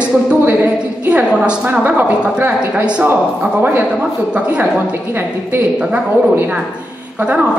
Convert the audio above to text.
Kultuuride kihelkonnast ma enam väga pikalt rääkida ei saa, aga vaieldamatult ka kihelkondlik identiteet on väga oluline. Ka tänapäeval.